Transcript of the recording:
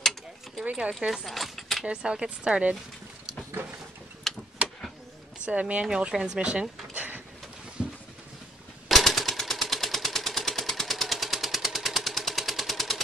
Here we go. Here's how it gets started. It's a manual transmission.